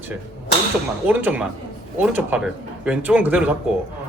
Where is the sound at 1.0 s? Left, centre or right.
Centre.